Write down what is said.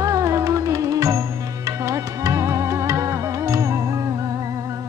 মনে কথা।